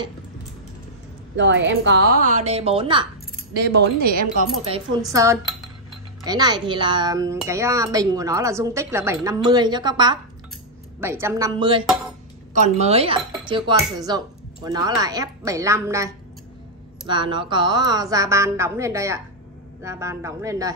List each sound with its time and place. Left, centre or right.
1.3 s a woman's voice: right; by 3.1 s centre
4.0 s a woman's voice: right
4.6 s a woman's voice: centre
13.4 s cutlery: centre
13.9 s a woman's voice: centre
17.1 s a woman's voice: centre